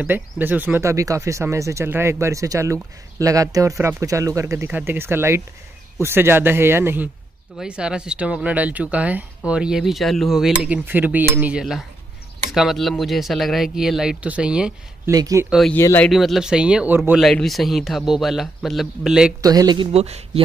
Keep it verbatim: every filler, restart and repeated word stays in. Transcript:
पे। वैसे उसमें तो अभी काफ़ी समय से चल रहा है, एक बार इसे चालू लगाते हैं और फिर आपको चालू करके दिखाते हैं कि इसका लाइट उससे ज़्यादा है या नहीं। तो भाई सारा सिस्टम अपना डल चुका है और ये भी चालू हो गई, लेकिन फिर भी ये नहीं जला। इसका मतलब मुझे ऐसा लग रहा है कि ये लाइट तो सही है, लेकिन ये लाइट भी मतलब सही है और वो लाइट भी सही था, वो वाला मतलब ब्लैक तो है लेकिन वो।